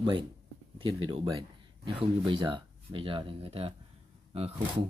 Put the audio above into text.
Bền, thiên về độ bền, nhưng không như bây giờ. Bây giờ thì người ta không không.